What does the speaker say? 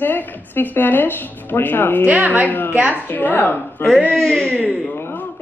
Speak Spanish, works out. Damn, I gassed you up. Hey!